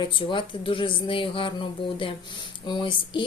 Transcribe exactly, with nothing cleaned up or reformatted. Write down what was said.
Працювати дуже з нею гарно буде. Ось, і